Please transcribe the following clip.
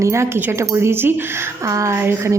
না, কিছু একটা করে দিয়েছি। আর এখানে।